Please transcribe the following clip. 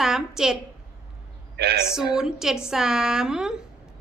37 เออ 073